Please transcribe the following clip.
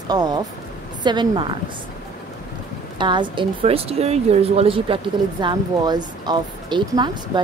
Of 7 marks. As in first year, your zoology practical exam was of 8 marks, but